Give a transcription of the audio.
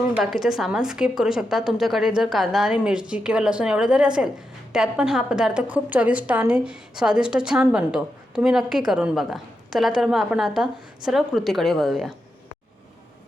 तुम्ही बाकीचे सामान स्किप करू शकता. तुमच्याकडे जर कांदा आणि मिरची किंवा लसूण एवढं जरी असेल त्यात पण हा पदार्थ खूप चविष्ट आणि स्वादिष्ट छान बनतो. तुम्ही नक्की करून बघा. चला तर मग आपण आता सर्व कृतीकडे वळूया.